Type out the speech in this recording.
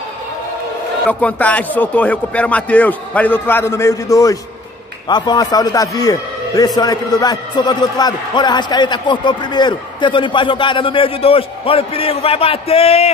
A contagem, soltou, recupera o Matheus. Vai do outro lado, no meio de dois. Avança, olha o Davi. Pressiona a equipe do Brás, soltou aqui do outro lado. Olha a Arrascaeta, cortou primeiro. Tentou limpar a jogada no meio de dois. Olha o perigo, vai bater.